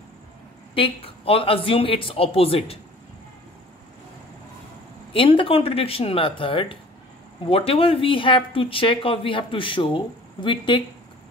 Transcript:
Take or assume its opposite. In the contradiction method, whatever we have to check or we have to show, we take